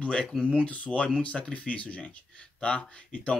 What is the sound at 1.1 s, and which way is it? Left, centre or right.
Speech, left.